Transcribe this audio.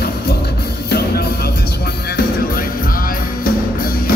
A book. Don't know how this one ends till I die.